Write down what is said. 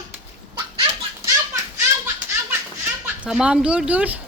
Tamam, dur dur.